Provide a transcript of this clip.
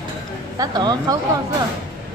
Ta tổ khấu con xưa.